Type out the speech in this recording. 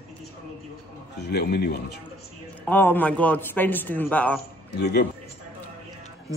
These little mini ones. Oh my god, Spain just even better. Is it good?